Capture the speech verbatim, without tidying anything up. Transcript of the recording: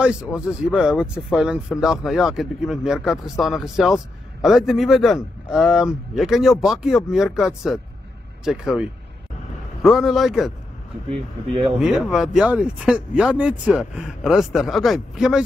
Guys, ons is hier by Howard se veiling vandag. Nou ja, ek het bietjie met Meerkat gestaan en gesels. Hulle het 'n nuwe ding. Um, jy kan jou bakkie op Meerkat sit. Check gou hier. Roan, hoe lyk dit? Joepie, hoe jy al? Nee, wat? Ja, net, ja, net so. Rustig. Okay, gee my.